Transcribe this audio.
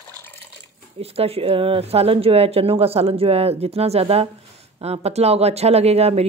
इसका सालन जो है, चनों का सालन जो है, जितना ज़्यादा पतला होगा अच्छा लगेगा। मेरी।